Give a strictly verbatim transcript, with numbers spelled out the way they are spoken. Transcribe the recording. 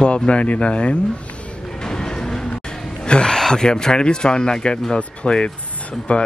twelve ninety-nine. Okay, I'm trying to be strong and not getting those plates, but